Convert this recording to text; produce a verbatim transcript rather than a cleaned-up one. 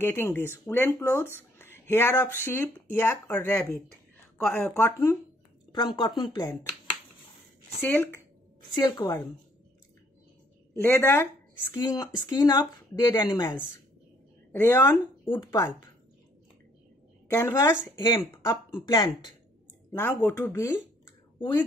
Getting this. Woolen clothes, hair of sheep, yak or rabbit, Co- uh, cotton from cotton plant, silk, silkworm, leather, skin, skin of dead animals, rayon, wood pulp, canvas, hemp, up plant. Now go to B. We.